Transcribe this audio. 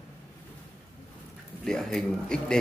Địa hình XD.